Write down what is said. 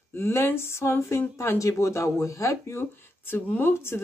Learn something tangible that will help you to move to the